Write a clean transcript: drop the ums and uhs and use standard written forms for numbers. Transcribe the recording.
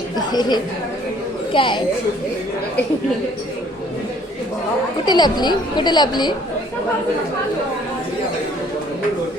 काय? कुठे लपली, कुठे लपली?